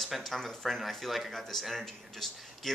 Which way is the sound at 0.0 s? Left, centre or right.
Centre.